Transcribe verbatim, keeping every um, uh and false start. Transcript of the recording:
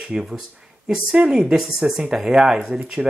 E se ele, desses sessenta reais, ele tiver